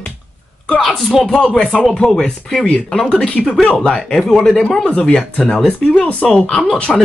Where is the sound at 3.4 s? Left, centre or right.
Centre.